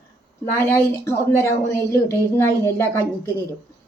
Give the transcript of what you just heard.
നാനായി ഒന്നര നെല്ല് കിട്ടും. ഇരുന്നായി നെല്ല കഞ്ഞിക്ക് തരും.